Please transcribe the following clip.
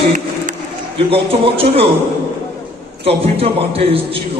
যে গত বছরও ট্রফিটা মাঠে এসেছিল।